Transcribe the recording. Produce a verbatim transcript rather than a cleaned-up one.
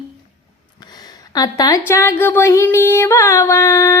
आताच्या ग बहिणी भावा.